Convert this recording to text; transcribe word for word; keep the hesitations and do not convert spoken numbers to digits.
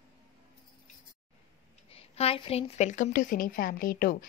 Hi friends, welcome to Cine Family two.